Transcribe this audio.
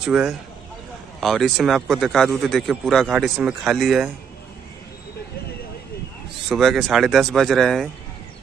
है। और इस समय आपको दिखा दूँ तो देखिए पूरा घाट इस समय खाली है। सुबह के 10:30 बज रहे हैं।